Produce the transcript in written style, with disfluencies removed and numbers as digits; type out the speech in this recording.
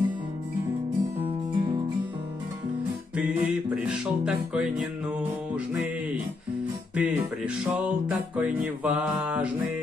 Ты пришел такой ненужный, ты пришел такой неважный.